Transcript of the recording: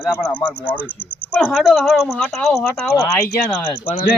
અલ્યા પણ અમાર મોડું છે. પણ હાડો હાડો, આમ હટ આવો, હટ આવો. આઈ ગયા ને હવે તો. પણ.